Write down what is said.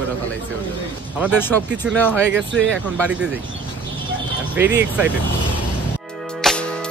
করে ফেলাইছে ওর জন্য। আমাদের সবকিছু নেওয়া হয়ে গেছে, এখন বাড়িতে যাই। Very excited.